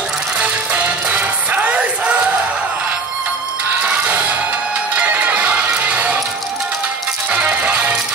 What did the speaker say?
さあさあ。